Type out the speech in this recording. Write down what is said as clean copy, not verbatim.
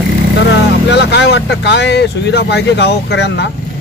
तर आपल्याला काय वाटतं, काय सुविधा पाहिजे गावकऱ्यांना?